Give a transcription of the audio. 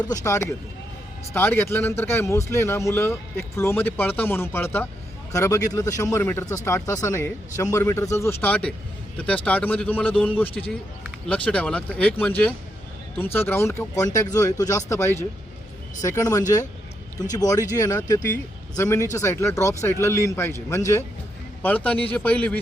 तो स्टार्ट घेतो. स्टार्ट घेतल्यानंतर काय, मोस्टली ना मुलं एक फ्लोमध्ये पळता म्हणून पळता. खरं बघितलं तर 100 मीटरचा स्टार्ट तसा नाही आहे. 100 मीटरचा जो स्टार्ट आहे, तर त्या स्टार्टमध्ये तुम्हाला दोन गोष्टीची लक्ष ठेवावं लागतं. एक म्हणजे तुमचा ग्राउंड कॉन्टॅक्ट जो आहे तो जास्त पाहिजे. सेकंड म्हणजे तुमची बॉडी जी आहे ना, ते ती जमिनीच्या साईडला, ड्रॉप साईडला लीन पाहिजे. म्हणजे पळताना जे पहिले 20